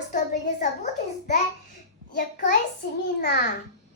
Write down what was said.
Щоб не забути, де якась війна.